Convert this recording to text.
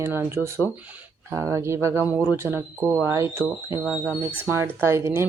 ನಾನು ಜ್ಯೂಸು. ಹಾಗಾಗಿ ಇವಾಗ ಮೂರು ಜನಕ್ಕೂ ಆಯಿತು. ಇವಾಗ ಮಿಕ್ಸ್ ಮಾಡ್ತಾಯಿದ್ದೀನಿ.